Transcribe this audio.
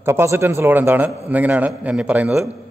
Capacitance load എന്താണ് എന്നിങ്ങനെയാണ് ഞാൻ ഈ പറയുന്നത്.